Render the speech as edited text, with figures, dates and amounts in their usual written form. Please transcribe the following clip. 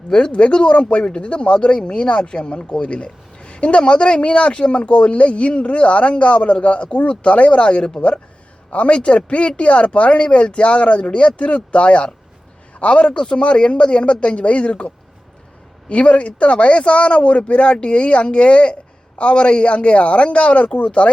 வெகு தூரம் போய்விட்டது. இது மதுரை மீனாட்சி அம்மன் கோவிலிலே. இந்த மதுரை மீனாட்சி அம்மன் கோவிலிலே இன்று அறங்காவலர்கள் குழு தலைவராக இருப்பவர் அமைச்சர் PTR Palanivel தியாகராஜனுடைய திருத்தாயார். அவருக்கு சுமார் 80-85 வயது இருக்கும். இவர் இத்தனை வயசான ஒரு பிராட்டியை அங்கே அவரை அங்கே அறங்காவலர் குழு